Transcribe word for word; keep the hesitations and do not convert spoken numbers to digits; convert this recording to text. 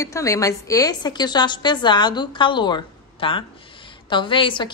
Também, mas esse aqui eu já acho pesado, calor, tá? Talvez isso aqui.